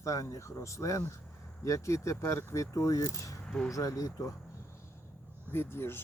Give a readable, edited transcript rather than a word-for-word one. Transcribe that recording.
Останніх рослин, які тепер квітують, бо вже літо від'їжджає.